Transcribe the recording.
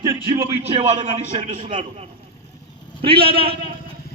జీవము ఇచ్చేవాడు అని సెలవిస్తున్నాడు. ప్రియులారా.